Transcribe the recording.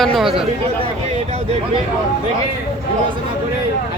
55,000। এটাও দেখবে, দেখে বিবেচনা করে।